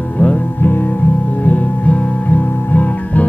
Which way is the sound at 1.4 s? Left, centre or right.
Left.